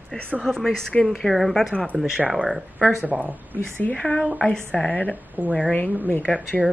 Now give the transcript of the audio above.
I still have my skincare. I'm about to hop in the shower. First of all, you see how I said wearing makeup to your